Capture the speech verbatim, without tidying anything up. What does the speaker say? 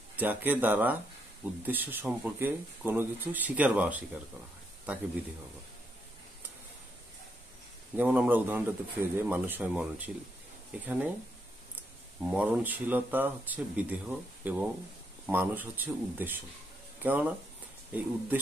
যাকে দ্বারা উদ্দেশ্য সম্পর্কে কোনো কিছু স্বীকার বা অস্বীকার করা হয় তাকে বিধেয় বলে। যেমন আমরা উদাহরণটাতে ফিরে যাই, মানুষ হয় মরণশীল। এখানে মরণশীলতা হচ্ছে বিধেয় এবং মানুষ হচ্ছে উদ্দেশ্য। কেননা এই উদ্দেশ্য।